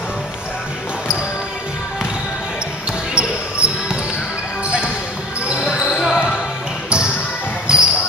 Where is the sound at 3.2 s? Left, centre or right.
Right.